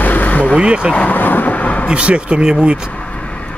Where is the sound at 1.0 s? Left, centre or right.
Left.